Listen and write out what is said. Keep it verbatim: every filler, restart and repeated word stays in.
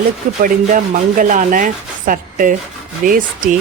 அழுக்கு படிந்த மங்கலான சர்ட்டு, வேஷ்டி.